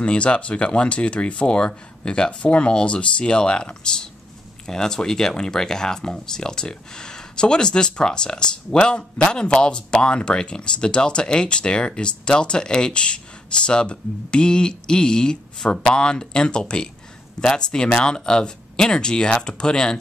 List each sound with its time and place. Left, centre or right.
0.0 s speech: left